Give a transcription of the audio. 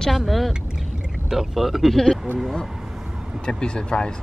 I'm up. The fuck? What do you want? 10 pieces of fries.